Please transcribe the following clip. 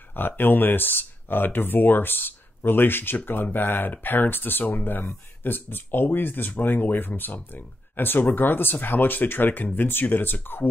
Illness, divorce, relationship gone bad, parents disowned them. There's always this running away from something. And so regardless of how much they try to convince you that it's a cool